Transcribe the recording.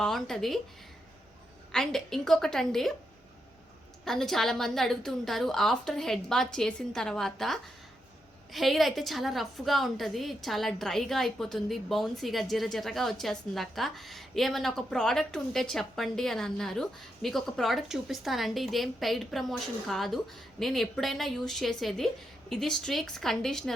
బాగుంటుంది. అండ్ ఇంకొకటండి, నన్ను చాలామంది అడుగుతూ ఉంటారు, after head bath చేసిన తర్వాత హెయిర్ అయితే చాలా రఫ్గా ఉంటుంది, చాలా డ్రైగా అయిపోతుంది, బౌన్సీగా జిర్ర జిర్రగా వచ్చేస్తుంది అక్క, ఏమన్నా ఒక ప్రోడక్ట్ ఉంటే చెప్పండి అని అన్నారు. మీకు ఒక ప్రోడక్ట్ చూపిస్తానండి. ఇదేం పెయిడ్ ప్రమోషన్ కాదు, నేను ఎప్పుడైనా యూజ్ చేసేది. ఇది స్ట్రీక్స్ కండిషనర్.